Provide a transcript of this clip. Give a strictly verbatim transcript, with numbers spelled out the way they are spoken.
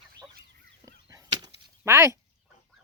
ไป